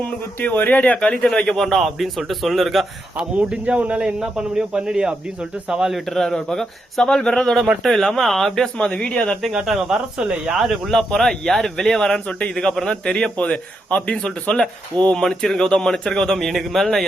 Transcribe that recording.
குத்தி ஒரே அடியா கழித்தன் வைக்க போறா அப்படின்னு சொல்லிட்டு சொல்லிருக்கா. முடிஞ்சா உன்னால என்ன பண்ண முடியும் பண்ணுடியா அப்படின்னு சொல்லிட்டு சவால் விட்டுறாரு ஒரு பக்கம். சவால் விடுறதோட மட்டும் இல்லாம அப்படியே சும்மா அந்த வீடியோ தரத்தையும் காட்டுறாங்க. வர சொல்ல யாரு உள்ள போறா யாரு வெளியே வரான்னு சொல்லிட்டு இதுக்கப்புறம் தான் தெரிய போகுது அப்படின்னு சொல்லிட்டு சொல்ல, ஓ மன்னிச்சிருங்க கௌதம், மன்னிச்சிருங்க கௌதம், எனக்கு மேல நான்